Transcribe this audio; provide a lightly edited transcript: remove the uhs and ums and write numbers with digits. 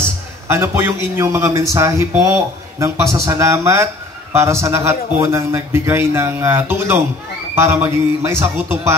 Ano po yung inyong mga mensahe po ng pasasalamat para sa lahat po ng nagbigay ng tulong para maging maisakuto pa?